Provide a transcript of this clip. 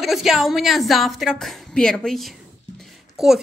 Друзья, у меня завтрак первый. Кофе.